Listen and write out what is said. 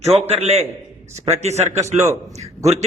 జోకర్లే ప్రతి సర్కస్లో. గుర్తు.